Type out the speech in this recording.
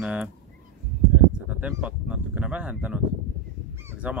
Seda tempot natukene vähendanud, aga samas.